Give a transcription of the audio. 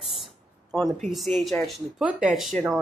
On the PCH actually put that shit on.